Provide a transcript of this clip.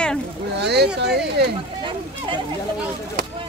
Cuidadito ahí.